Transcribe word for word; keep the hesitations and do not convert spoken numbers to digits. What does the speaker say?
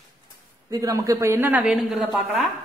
இதுக்கு நமக்கு இப்போ என்னென்ன வேணுங்கிறத பார்க்கலாம்.